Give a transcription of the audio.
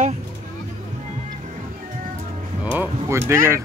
Oh, puin ding.